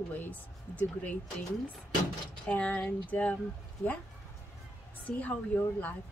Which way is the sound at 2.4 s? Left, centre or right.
Left.